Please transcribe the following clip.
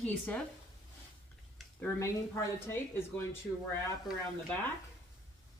Adhesive. The remaining part of the tape is going to wrap around the back.